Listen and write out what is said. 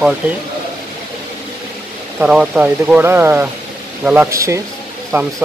Quality. తర్వాత ఇది కూడా గెలాక్సీ సామ్సంగ్.